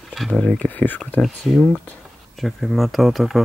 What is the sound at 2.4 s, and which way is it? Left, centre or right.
Speech, centre.